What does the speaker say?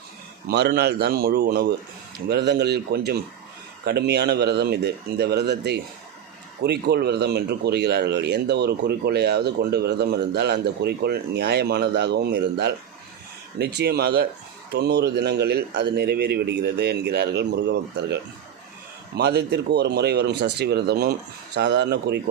மறுநாள் தான் முழு உணவு. விரதங்களில் கொஞ்சம் கடுமையான விரதம் இது. இந்த விரதத்தை குறிக்கோள் விரதம் என்று கூறுகிறார்கள். எந்த ஒரு குறிக்கோளையாவது கொண்டு விரதம் இருந்தால் அந்த குறிக்கோள் நியாயமானதாகவும் இருந்தால் நிச்சயமாக 90 தினங்களில் அது நிறைவேறி விடுகிறது என்கிறார்கள் முருக பக்தர்கள். மாதத்திற்கு ஒரு முறை வரும் சஷ்டி விரதமும் சாதாரண குறிக்கோள்.